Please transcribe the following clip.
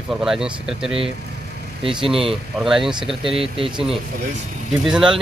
Organizing Secretary, tei chini Organizing Secretary, tei chini divisional.